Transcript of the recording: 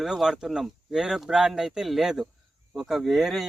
వాడుతున్నాం, వేరే బ్రాండ్ అయితే లేదు. ఒక వేరే.